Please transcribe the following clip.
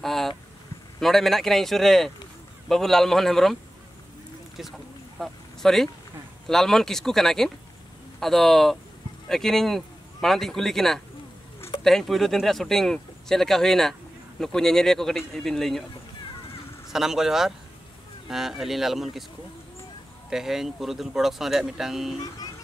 ᱟᱨ ᱱᱚᱰᱮ ᱢᱮᱱᱟᱜ ᱠᱤᱱᱟ ᱤᱧ ᱥᱩᱨ ᱨᱮ ᱵᱟᱹᱵᱩ ᱞᱟᱞᱢᱳᱦᱚᱱ ᱦᱮᱢᱵᱨᱚᱢ, ᱠᱤᱥᱠᱩ, ᱥᱚᱨᱤ, ᱞᱟᱞᱢᱳᱦᱚᱱ ᱠᱤᱥᱠᱩ ᱠᱟᱱᱟ ᱠᱤᱱ᱾ ᱟᱫᱚ ᱟᱹᱠᱤᱱᱤᱧ ᱢᱟᱲᱟᱝ ᱛᱤᱧ ᱠᱩᱞᱤ ᱠᱤᱱᱟ, ᱛᱮᱦᱮᱧ ᱯᱩᱭᱞᱩ ᱫᱤᱱ ᱨᱮᱭᱟᱜ ᱥᱩᱴᱤᱝ ᱪᱮᱫ ᱞᱮᱠᱟ ᱦᱩᱭᱱᱟ, ᱱᱩᱠᱩ ᱧᱮᱧᱮᱞᱤᱭᱟᱹ ᱠᱚ ᱠᱟᱹᱴᱤᱡ ᱵᱤᱱ ᱞᱟᱹᱭ ᱧᱚᱜ ᱟᱠᱚ᱾ ᱥᱟᱱᱟᱢ ᱠᱚ ᱡᱚᱦᱟᱨ᱾ ᱟᱹᱞᱤᱧ ᱞᱟᱞᱢᱳᱦᱚᱱ ᱠᱤᱥᱠᱩ᱾ ᱛᱮᱦᱮᱧ ᱯᱩᱨᱩᱫᱷᱩᱞ ᱯᱨᱚᱰᱟᱠᱥᱚᱱ ᱨᱮᱭᱟᱜ ᱢᱤᱫᱴᱟᱝ।